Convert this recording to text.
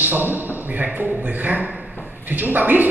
Sống vì hạnh phúc của người khác. Thì chúng ta biết.